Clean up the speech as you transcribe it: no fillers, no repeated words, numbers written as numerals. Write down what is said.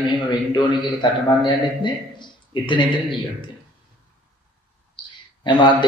මෙහෙම වෙන්න ඕනේ කියලා තටමන්න යන්නෙත් නෑ. එතන එතන ජීවත් වෙනවා. හැම.